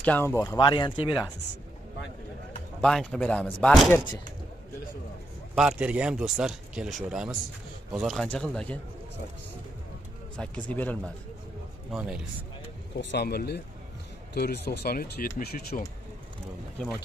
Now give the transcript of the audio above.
Kami bor. Variantga berasiz. Bank qilib beramiz. Barterchi? Barterga ham do'stlar kelishaveramiz. Bozor qancha qildi aka? 8. 8 ga berilmadi. Nomeringiz? 91 493 73 10. Bo'ldi. Aka.